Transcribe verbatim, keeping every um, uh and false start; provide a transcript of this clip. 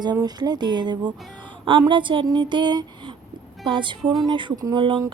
মশলা দিয়ে দেবো। আমরা চাটনিতে পাঁচ ফোড়ন আর শুকনো লঙ্কা।